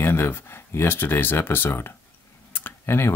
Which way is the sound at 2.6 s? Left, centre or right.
Left.